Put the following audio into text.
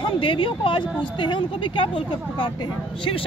हम देवियों को आज पूजते हैं, उनको भी क्या बोलकर पुकारते हैं? शिव।